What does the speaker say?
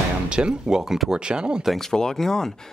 I'm Tim, welcome to our channel, and thanks for logging on.